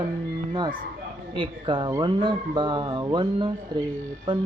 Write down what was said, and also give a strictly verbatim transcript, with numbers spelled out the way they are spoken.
पन्नास, एकावन्न, बावन्न, त्रेपन्न.